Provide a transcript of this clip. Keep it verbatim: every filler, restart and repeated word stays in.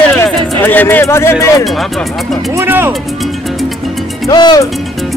Va diez mil, va diez mil. Uno, dos.